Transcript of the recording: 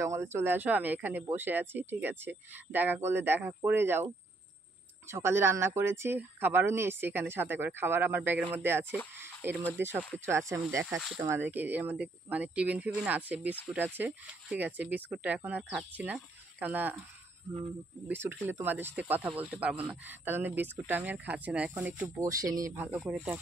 জঙ্গলে চলে আসো, আমি এখানে বসে আছি, ঠিক আছে, দেখা করলে দেখা করে যাও। সকালে রান্না করেছি, খাবারও নিয়ে এসেছি এখানে সাথে করে, খাবার আমার ব্যাগের মধ্যে আছে, এর মধ্যে সব কিছু আছে, আমি দেখাচ্ছি তোমাদেরকে। এর মধ্যে মানে টিফিন ফিফিন আছে, বিস্কুট আছে, ঠিক আছে। বিস্কুটটা এখন আর খাচ্ছি না, কেননা বিস্কুট খেলে তোমাদের সাথে কথা বলতে পারবো না, তার জন্য বিস্কুটটা আমি আর খাচ্ছি না। এখন একটু বসে নিই ভালো করে।